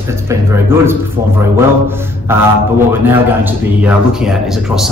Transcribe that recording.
It's been very good, it's performed very well, but what we're now going to be looking at is across